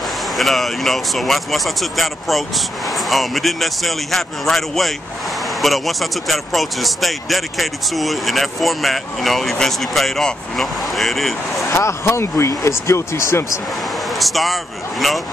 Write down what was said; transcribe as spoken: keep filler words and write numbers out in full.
And, uh, you know, so once, once I took that approach, um, it didn't necessarily happen right away, but uh, once I took that approach and stayed dedicated to it in that format, you know, eventually paid off, you know, there it is. How hungry is Guilty Simpson? Starving, you know.